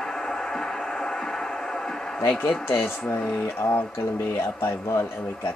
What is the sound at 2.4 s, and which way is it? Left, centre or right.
Speech, left.